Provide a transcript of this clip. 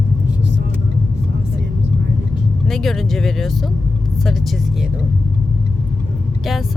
Şu sağda sağ sinyalimizi verdik. Ne görünce veriyorsun? Sarı çizgiye, değil mi? Gel.